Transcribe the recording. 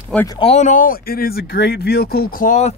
Like, all in all, it is a great vehicle cloth.